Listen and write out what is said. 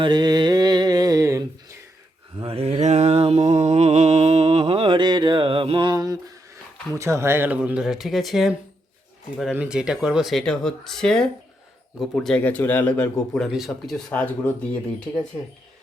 হরে হরে রাম হরে রাম। মুছা হয়ে গেল বন্ধুরা, ঠিক আছে। এবার আমি যেটা করব সেটা হচ্ছে গোপুর জায়গায় চলে গেলো। এবার গোপুর আমি সব কিছু সাজগুলো দিয়ে দিই, ঠিক আছে।